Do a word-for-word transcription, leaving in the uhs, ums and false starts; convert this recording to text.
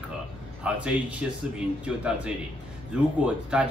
可。好，这一期视频就到这里。如果大家。